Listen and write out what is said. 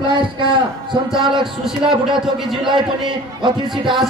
प्लास्टका सञ्चालक सुशीला बुढाथोकीज्यूलाई पनि अतिथि।